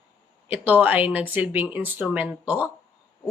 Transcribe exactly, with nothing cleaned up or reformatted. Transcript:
Ito ay nagsilbing instrumento.